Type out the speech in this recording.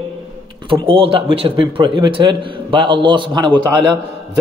from all that which has been prohibited by Allah subhanahu wa ta'ala.